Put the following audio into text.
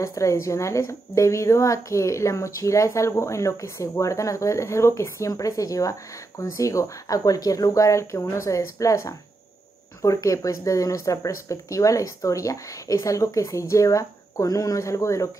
Tradicionales, debido a que la mochila es algo en lo que se guardan las cosas, es algo que siempre se lleva consigo a cualquier lugar al que uno se desplaza, porque pues desde nuestra perspectiva la historia es algo que se lleva con uno, es algo de lo que